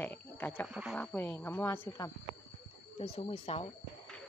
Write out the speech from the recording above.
Cả chậu cho các bác về ngắm hoa sưu tầm. Cây số 16.